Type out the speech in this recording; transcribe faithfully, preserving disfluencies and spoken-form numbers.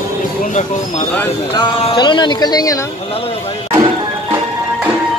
Phone रखो, मारो। चलो ना, निकल जाएंगे ना।